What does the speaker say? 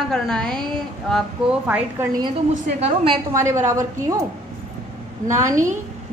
करना है, आपको फाइट करनी है तो मुझसे करो, मैं तुम्हारे बराबर की हूँ। नानी।